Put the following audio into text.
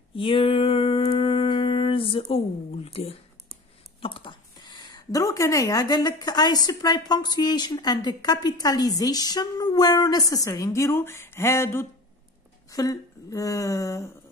Years old. نقطة. دروك هنايا قال لك I supply punctuation and capitalization where necessary. نديرو هادو في.